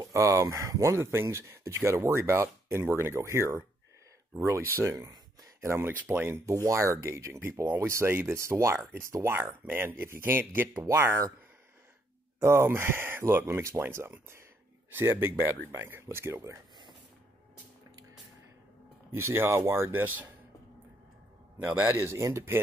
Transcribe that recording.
One of the things that you got to worry about, and we're going to go here really soon, and I'm going to explain the wire gauging. People always say it's the wire. It's the wire, man. If you can't get the wire, look, let me explain something. See that big battery bank? Let's get over there. You see how I wired this? Now that is independent.